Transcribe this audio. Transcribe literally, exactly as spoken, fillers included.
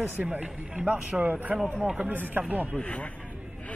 C'est, ils marchent très lentement, comme les escargots un peu, tu vois.